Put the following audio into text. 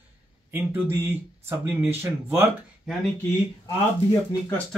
into the sublimation work, यानी कि आप भी अपनी कस्टम।